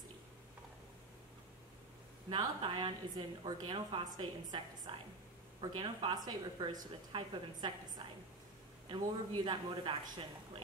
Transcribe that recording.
Malathion is an organophosphate insecticide. Organophosphate refers to the type of insecticide, and we'll review that mode of action later.